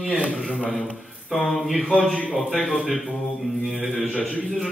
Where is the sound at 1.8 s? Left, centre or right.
Centre.